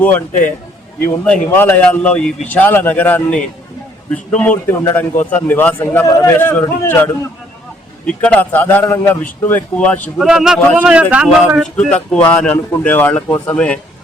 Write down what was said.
అంటే ఈ ఉన్న హిమాలయాల్లో ఈ విశాల నగరాన్ని విష్ణుమూర్తి ఉండడం కోసం నివాసంగా పరమేశ్వరుడు ఇచ్చాడు. ఇక్కడ సాధారణంగా విష్ణువు ఎక్కువ, శివుడు తక్కువ, శివుడు ఎక్కువ, విష్ణు తక్కువ అని అనుకునే వాళ్ళ కోసమే.